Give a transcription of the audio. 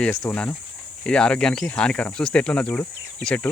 చేస్తూ ఉన్నాను. ఇది ఆరోగ్యానికి హానికరం. చూస్తే ఎట్లున్నా చూడు ఈ చెట్టు.